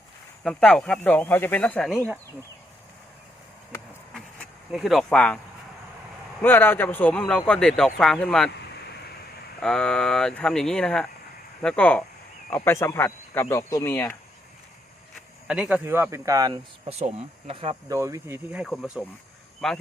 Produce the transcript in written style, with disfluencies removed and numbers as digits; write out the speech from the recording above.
น้ำเต้าครับ ดอกของเขาจะเป็นลักษณะนี้ครับ นี่ครับ นี่คือดอกฟาง เมื่อเราจะผสมเราก็เด็ดดอกฟางขึ้นมา ทำอย่างนี้นะฮะ แล้วก็เอาไปสัมผัสกับดอกตัวเมีย อันนี้ก็ถือว่าเป็นการผสมนะครับ โดยวิธีที่ให้คนผสม บาง